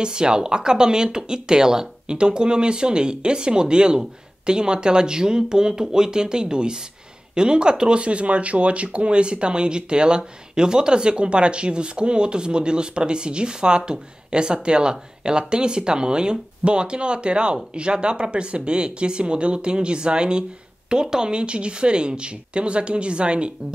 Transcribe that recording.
Acabamento e tela. Então, como eu mencionei, esse modelo tem uma tela de 1.82. Eu nunca trouxe um smartwatch com esse tamanho de tela. Eu vou trazer comparativos com outros modelos para ver se de fato essa tela ela tem esse tamanho. Bom, aqui na lateral já dá para perceber que esse modelo tem um design totalmente diferente. Temos aqui um design